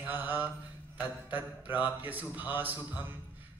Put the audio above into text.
Tat tat prapya subhasubham.